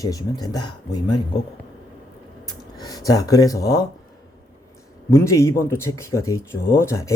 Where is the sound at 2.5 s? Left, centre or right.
Centre.